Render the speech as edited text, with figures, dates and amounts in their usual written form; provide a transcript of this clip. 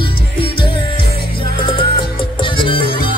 Me beija.